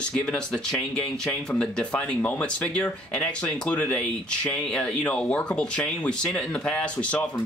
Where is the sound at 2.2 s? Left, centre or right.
Left.